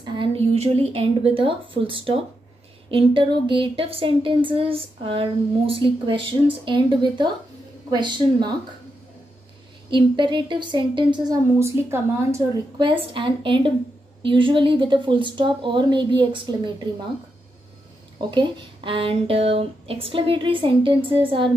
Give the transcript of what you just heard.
And usually end with a full stop. Interrogative sentences are mostly questions, end with a question mark. Imperative sentences are mostly commands or requests and end usually with a full stop or maybe exclamatory mark. Okay, and exclamatory sentences are